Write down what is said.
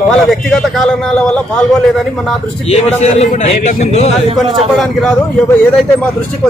వాళ్ళ వ్యక్తిగత కారణాల వల్ల పాల్గొలేదని నా దృష్టికి కొన్ని చెప్పడానికి రాదు. ఏదైతే మా దృష్టికి.